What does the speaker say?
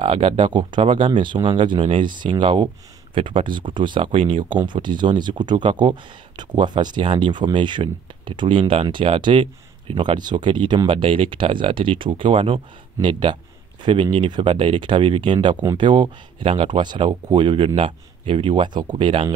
Agaddako twabagamba ensonga nga zino n'ezisingawo, ffe tuba tuzikutuusaako in your comfort zone, zikutuukako, tukuwa first hand information. Tetulinda nti ate lino kalisooke liyitemu ba directors ate lituuke wano. Nedda, ffe bennyini ffe ba director b'ebigenda ku mpewo, era nga twasalawo okukuwa ebyo byonna ebiri worth okubeera nga.